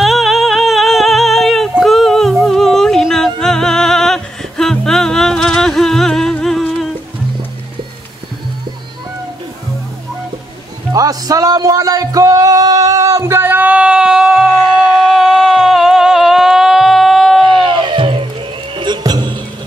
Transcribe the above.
Ayahku, Ina. Assalamualaikum, Gayo.